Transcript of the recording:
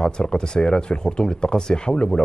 سرقة السيارات في الخرطوم للتقصي حول.